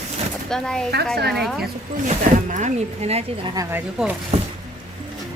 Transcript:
어떤 아이일까요? 박스 안에 계속 두니까 마음이 편하지가 않아가지고.